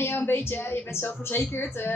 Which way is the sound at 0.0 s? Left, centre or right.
Left.